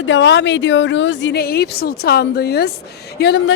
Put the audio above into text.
Devam ediyoruz. Yine Eyüp Sultan'dayız. Yanımda